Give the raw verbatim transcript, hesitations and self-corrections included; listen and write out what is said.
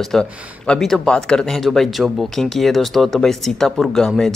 दोस्तों अभी तो बात करते हैं जो भाई जॉब बुकिंग की है दोस्तों, तो भाई सीतापुर गांव में।